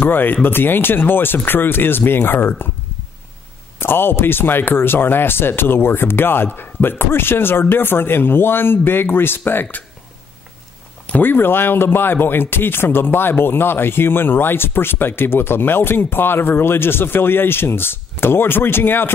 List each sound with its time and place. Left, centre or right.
0.0 s speech: left
3.8 s speech: left
11.1 s speech: left